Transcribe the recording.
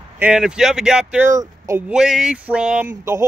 And if you have a gap there away from the hole.